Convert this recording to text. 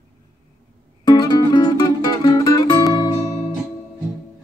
(no speech)